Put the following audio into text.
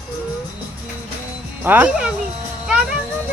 হ্যাঁ।